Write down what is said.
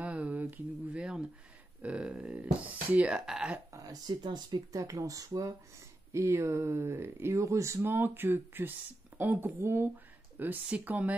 Qui nous gouverne, c'est un spectacle en soi. Et heureusement que en gros, c'est quand même.